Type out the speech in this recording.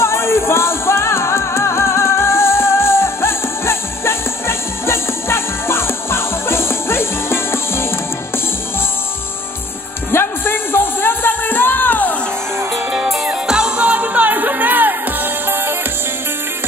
ฝ่าฟ้า ยังซิงส่งเสียงดังเลยแล้ว เต่างอยกันหน่อยช่วงนี้